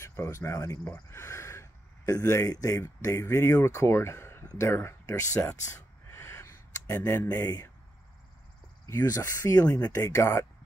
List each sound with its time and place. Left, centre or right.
0.0 s speech: left
6.0 s a sound: left
9.0 s speech: left